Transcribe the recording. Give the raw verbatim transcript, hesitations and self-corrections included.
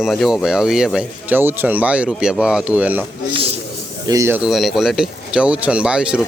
એમાં જુઓ ભાઈ, આવી એ ભાઈ ચૌદસો ને બાવીસ રૂપિયા ભાવ તુવેરનો. જોઈ લો તુવેરની ક્વોલિટી, ચૌદસો ને બાવીસ રૂપિયા.